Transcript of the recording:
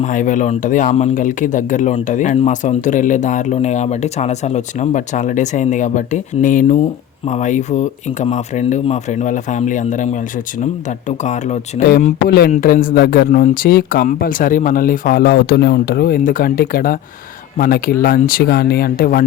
హైవేలో ఉంటుంది, ఆమన్గల్కి దగ్గరలో ఉంటుంది. అండ్ మా సొంతూరు వెళ్ళే దారిలోనే కాబట్టి చాలాసార్లు వచ్చినాం. బట్ చాలా డేస్ అయింది కాబట్టి నేను, మా వైఫ్, ఇంకా మా ఫ్రెండ్ వాళ్ళ ఫ్యామిలీ అందరం కలిసి వచ్చినాం. దట్ కార్లో వచ్చినాం. టెంపుల్ ఎంట్రన్స్ దగ్గర నుంచి కంపల్సరీ మనల్ని ఫాలో అవుతూనే ఉంటారు. ఎందుకంటే ఇక్కడ మనకి లంచ్ కానీ అంటే